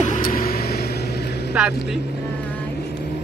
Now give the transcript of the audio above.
Tanti.